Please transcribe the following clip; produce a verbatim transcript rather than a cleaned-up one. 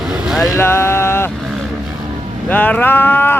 Ala. Gara.